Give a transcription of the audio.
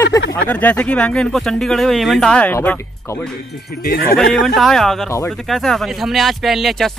अगर जैसे कि बहन इनको चंडीगढ़ में इवेंट आया है, कबड्डी कबड्डी इवेंट आया अगर, तो कैसे आ सकते? हमने आज पहन लिया।